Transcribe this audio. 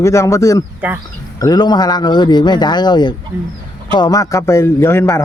อยู่แต่บ่ตื่น จ้ะ ก็เลยลงมาหาล่างก็เออดีแม่จ๋าเขาอีก อืม พ่อมากกลับไปเดี๋ยวเห็นบ้าน